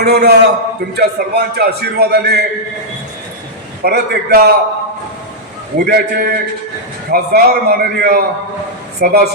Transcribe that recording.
म्हणून तुमच्या सर्वांच्या आशीर्वादाने परत एकदा उद्याचे खासदार माननीय सदाशिव.